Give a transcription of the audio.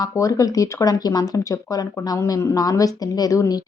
మా కోరికలు తీర్చుకోవడానికి ఈ మంత్రం చెప్పుకోవాలనుకున్నాము. మేము నాన్ వెజ్ తినలేదు.